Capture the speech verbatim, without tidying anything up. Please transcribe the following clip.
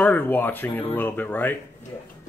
Started watching it a little bit, right? Yeah.